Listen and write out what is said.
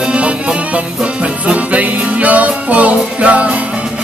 Bum, bum, bum, the Pennsylvania polka.